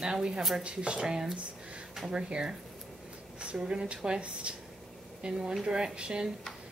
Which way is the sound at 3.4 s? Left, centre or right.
Right.